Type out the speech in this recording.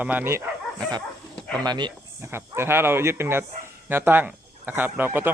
ประมาณนี้นะครับ ประมาณนี้นะครับ แต่ถ้าเรายึดเป็นแนวตั้งนะครับ เราก็ต้อง